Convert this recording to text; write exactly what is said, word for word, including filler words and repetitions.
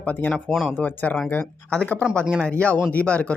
பார்த்தீங்கன்னா ஃபோனை வந்து வச்சிடுறாங்க. அதுக்கப்புறம் பார்த்தீங்கன்னா ரியாவும் தீபா இருக்கிற.